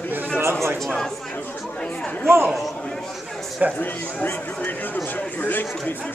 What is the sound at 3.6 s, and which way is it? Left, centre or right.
Speech, right.